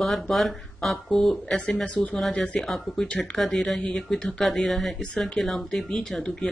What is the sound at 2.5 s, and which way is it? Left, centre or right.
Speech, centre.